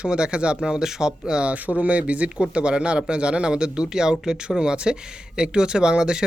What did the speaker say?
সময় দেখা যায় আপনারা আমাদের সব শোরুমে ভিজিট করতে পারেন না। আর আপনারা জানেন আমাদের দুটি আউটলেট শোরুম আছে, একটি হচ্ছে বাংলাদেশের।